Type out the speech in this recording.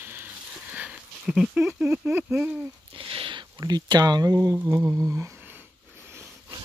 Ua li cas lauj?